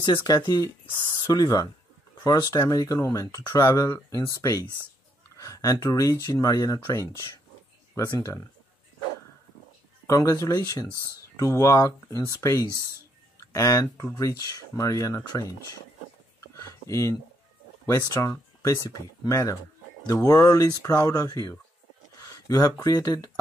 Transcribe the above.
Mrs. Kathy Sullivan, first American woman to travel in space and to reach in Mariana Trench, Washington. Congratulations to walk in space and to reach Mariana Trench in Western Pacific. Madam, the world is proud of you. You have created